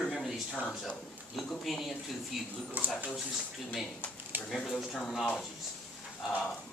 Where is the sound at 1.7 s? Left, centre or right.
Centre.